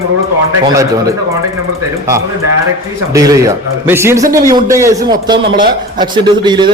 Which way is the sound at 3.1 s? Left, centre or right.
Centre.